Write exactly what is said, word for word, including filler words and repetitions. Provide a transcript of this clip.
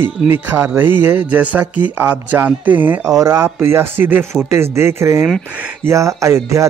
निखार रही है। जैसा कि आप जानते हैं और आप यह सीधे फुटेज देख रहे हैं, यह अयोध्या।